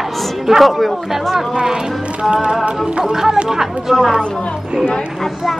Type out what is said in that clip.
We've got real cats. Though, aren't they? What colour cat would you like? A black.